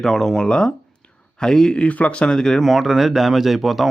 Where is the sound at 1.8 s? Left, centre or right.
Left; by 2.6 s centre.